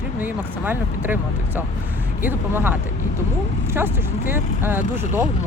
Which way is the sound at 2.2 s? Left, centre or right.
Centre.